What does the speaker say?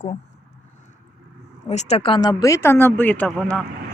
Ось така набита-набита вона.